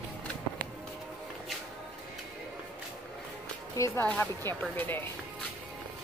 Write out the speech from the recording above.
He is not a happy camper today.